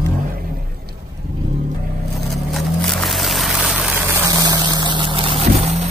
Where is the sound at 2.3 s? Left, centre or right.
Centre.